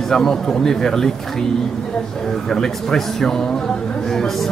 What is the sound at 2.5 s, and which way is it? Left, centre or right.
Speech, centre.